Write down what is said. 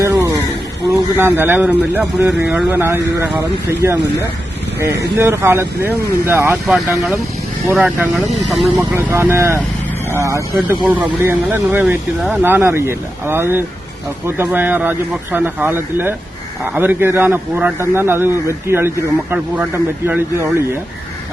ஒரு குழுவுக்கு நான் தலைவரும் இல்லை. அப்படி ஒரு நிகழ்வை நான் இதுவரை காலம் செய்யாமல் இல்லை. எந்த ஒரு காலத்திலையும் இந்த ஆர்ப்பாட்டங்களும் போராட்டங்களும் தமிழ் மக்களுக்கான கேட்டுக்கொள்கிற விடயங்களை நிறைவேற்றியதாக நான் அறியலை. அதாவது கோத்தபாய ராஜபக்ச அந்த காலத்தில் அவருக்கு எதிரான போராட்டம் தான் அது வெற்றி அளிச்சிருக்கு. மக்கள் போராட்டம் வெற்றி அளிச்சது ஒழிய.